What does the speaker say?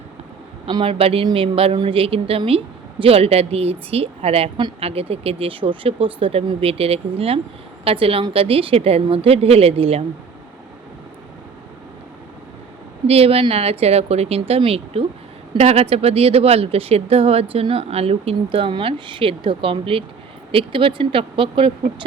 আমার বাড়ির মেম্বার অনুযায়ী কিন্তু আমি জলটা দিয়েছি। আর এখন আগে থেকে যে সর্ষে পোস্তটা আমি বেটে রেখেছিলাম কাঁচা লঙ্কা দিয়ে, সেটার মধ্যে ঢেলে দিলাম। দিয়ে এবার নাড়াচাড়া করে কিন্তু আমি একটু ঢাকা চাপা দিয়ে দেবো আলুটা সেদ্ধ হওয়ার জন্য। আলু কিন্তু আমার সেদ্ধ কমপ্লিট, দেখতে পাচ্ছেন টকবক করে ফুটছে।